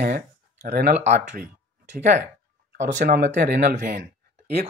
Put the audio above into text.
हैं renal artery, ठीक है, और उसे नाम लेते हैं रेनल वेन। एक।